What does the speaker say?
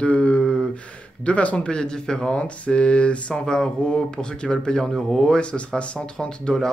Deux façons de payer différentes. C'est 120 € pour ceux qui veulent payer en euros et ce sera 130 $